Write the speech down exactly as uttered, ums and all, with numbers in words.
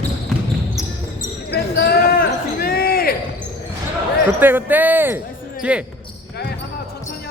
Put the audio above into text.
디펜스 준비. 그때 그때 뒤에. 하나 천천히.